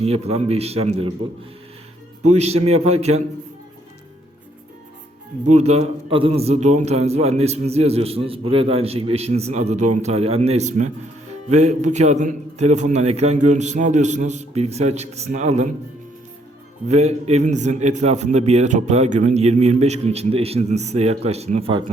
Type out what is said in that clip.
Yapılan bir işlemdir bu. Bu işlemi yaparken burada adınızı, doğum tarihinizi ve anne isminizi yazıyorsunuz. Buraya da aynı şekilde eşinizin adı, doğum tarihi, anne ismi ve bu kağıdın telefondan ekran görüntüsünü alıyorsunuz. Bilgisayar çıktısını alın ve evinizin etrafında bir yere toprağa gömün. 20-25 gün içinde eşinizin size yaklaştığının farkına